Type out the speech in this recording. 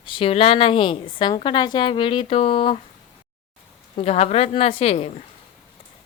शिवला नाही. संकटाच्या वेळी तो घाबरत नसे.